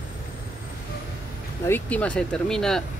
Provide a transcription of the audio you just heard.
La víctima se determina